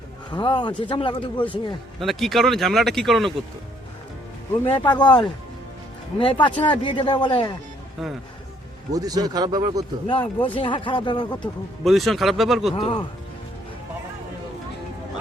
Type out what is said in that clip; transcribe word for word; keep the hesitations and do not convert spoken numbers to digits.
হ্যাঁ, সে ঝামেলা করতে বউয়ের সঙ্গে। না না, কি কারণে ঝামেলাটা, কি কারণে করতো? ও মেয়ে পাগল, মেয়ে পাচ্ছে না, বিয়ে দেবে বলে। হ্যাঁ। বৌদির সঙ্গে খারাপ ব্যবহার করতো? না, বলছে হ্যাঁ, খারাপ ব্যবহার করতো খুব। বৌদির সঙ্গে খারাপ ব্যবহার করতো? হ্যাঁ।